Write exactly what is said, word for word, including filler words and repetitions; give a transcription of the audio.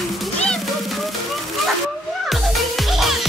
(no speech)